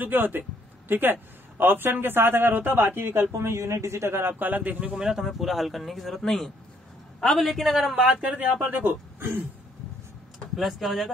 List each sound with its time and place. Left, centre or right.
0.0 s a man's voice: right
5.0 s speech: centre
7.9 s speech: centre
10.5 s speech: centre